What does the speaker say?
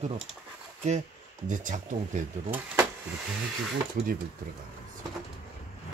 부드럽게 이제 작동되도록 이렇게 해주고 조립을 들어가겠습니다.